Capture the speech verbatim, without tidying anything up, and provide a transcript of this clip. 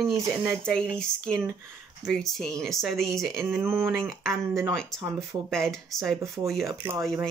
Use it in their daily skin routine, so they use it in the morning and the night time before bed, so before you apply your